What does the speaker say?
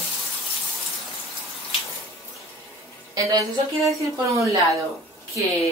Entonces eso quiere decir, por un lado, que